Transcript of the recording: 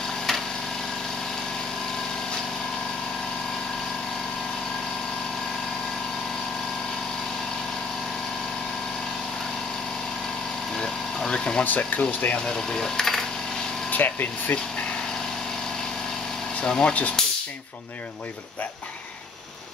Yeah, I reckon once that cools down, that'll be a tap-in fit. So I might just put a chamfer on there and leave it at that.